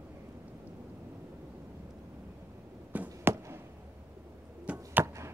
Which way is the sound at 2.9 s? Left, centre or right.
Right.